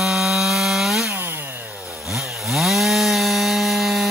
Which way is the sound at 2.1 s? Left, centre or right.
Centre.